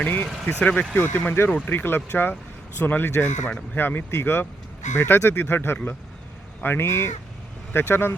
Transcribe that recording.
आणि तिसरे व्यक्ती होती म्हणजे रोटरी क्लबच्या सोनाली जयंत मॅडम. हे आम्ही तिघं भेटायचं तिथं ठरलं आणि त्याच्यानंतर.